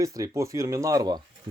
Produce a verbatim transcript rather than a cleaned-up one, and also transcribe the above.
Пристрій по фірмі Narva.